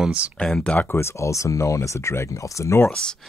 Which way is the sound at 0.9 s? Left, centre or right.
Left.